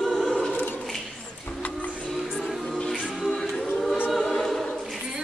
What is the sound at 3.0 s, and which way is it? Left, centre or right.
Music, centre.